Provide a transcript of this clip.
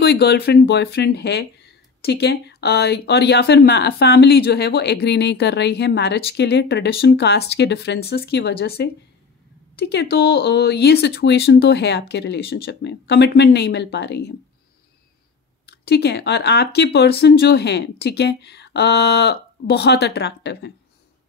कोई girlfriend boyfriend है, ठीक है, और या फिर फैमिली जो है वो एग्री नहीं कर रही है मैरिज के लिए ट्रेडिशन कास्ट के डिफरेंसेस की वजह से, ठीक है। तो ये सिचुएशन तो है आपके रिलेशनशिप में, कमिटमेंट नहीं मिल पा रही है, ठीक है। और आपके पर्सन जो हैं, ठीक है, बहुत अट्रैक्टिव हैं।